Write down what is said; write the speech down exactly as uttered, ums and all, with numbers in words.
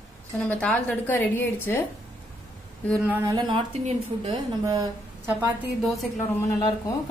So நம்ம தால் தடுக்கா ready ஆயிடுச்சு. இது ஒரு நல்ல north Indian food. நம்ம சப்பாத்தி தோசைக்கெல்லாம் ரொம்ப நல்லா இருக்கும்.